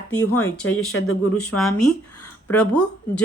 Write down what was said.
હોય. જય સદગુરુ સ્વામી પ્રભુ.